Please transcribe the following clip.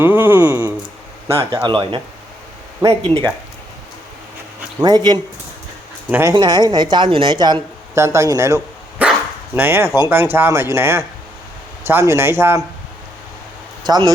น่าจะอร่อยนะ แม่กินดีกว่า ไม่ให้กิน ไหนไหนไหนจานอยู่ไหนจานตังอยู่ไหนลูก ไหนอะของตังชามอะอยู่ไหนอะ ชามอยู่ไหนชาม ชามหนู